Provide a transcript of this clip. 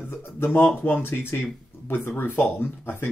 The Mark 1 TT with the roof on, I think